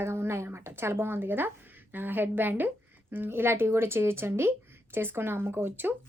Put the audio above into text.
ఉన్నాయన్నమాట. చాలా బాగుంది కదా హెడ్ బ్యాండ్. ఇలాంటివి కూడా చేయొచ్చండి, చేసుకొని అమ్ముకోవచ్చు.